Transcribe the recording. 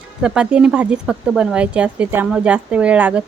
चपाती आणि भाजीच फक्त बनवायची असते, त्यामुळे जास्त वेळ लागत.